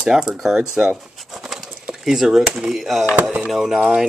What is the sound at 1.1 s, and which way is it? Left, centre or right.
Pigeon, centre.